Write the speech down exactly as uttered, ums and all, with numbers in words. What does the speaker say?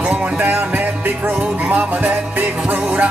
Going down that big road, mama, that big road.